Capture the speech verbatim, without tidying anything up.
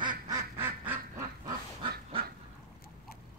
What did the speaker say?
(no speech)